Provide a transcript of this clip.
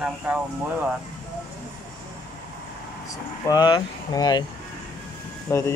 ឆ្នាំ96បាទ Super ហ្នឹងហើយនៅតែ។